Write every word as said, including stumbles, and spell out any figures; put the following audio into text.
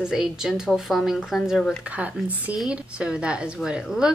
This is a gentle foaming cleanser with cotton seed. So that is what it looks